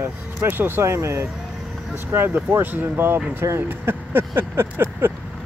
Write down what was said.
Special assignment. Describe the forces involved in tearing.